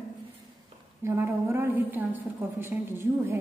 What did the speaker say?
जो हमारा overall heat transfer coefficient U है।